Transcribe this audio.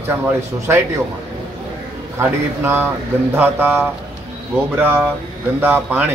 નીચાણવાળી સોસાયટીઓમાં ખાડીના ગંધાતા ગોબરા ગંદા પાણી.